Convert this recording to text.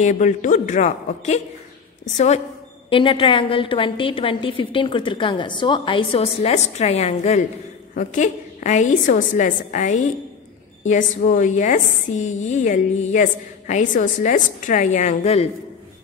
Able to draw. Okay, so என்ன triangle? 20 20 15 கொடுத்துருக்காங்க. So isosceles triangle. Okay, isosceles, I S O S C E L E S, isosceles triangle.